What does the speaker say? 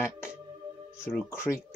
Through creek.